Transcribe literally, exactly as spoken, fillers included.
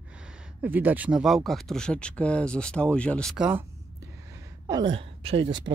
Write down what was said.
Widać na wałkach troszeczkę zostało zielska, ale przejdę z